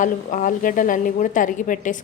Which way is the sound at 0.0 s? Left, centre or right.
Left.